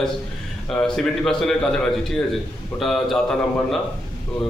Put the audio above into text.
70%-এর কাছাকাছি, ঠিক আছে? ওটা যাতা নাম্বার না। তো।